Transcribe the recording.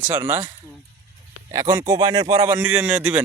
সার না? এখন কোবাইনের পর আবার নিড়ে নিড়ে দিবেন।